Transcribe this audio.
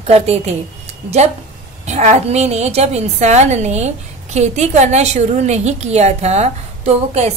करते थे। जब इंसान ने खेती करना शुरू नहीं किया था तो वो कैसे